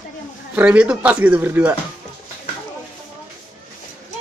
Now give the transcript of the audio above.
Frame itu pas gitu berdua.